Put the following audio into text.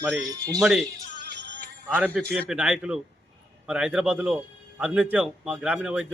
మరి ఉమ్మడి RMP PMP నాయకులు మరి హైదరాబాద్లో అనునిత్యం మా గ్రామీణ వైద్య.